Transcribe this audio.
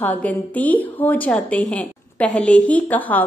भागंती हो जाते हैं। पहले ही कहा।